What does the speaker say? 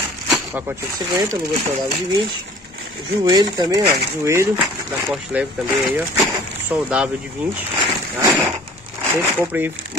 Pacotinho de 50, luva soldável de 20. Joelho também, ó. Joelho da Fortlev também aí, ó. Soldável de 20, tá? Sempre compra aí.